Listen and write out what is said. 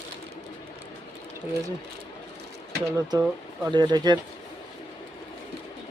ঠিক আছে, চলো তো অডিও ডেকের।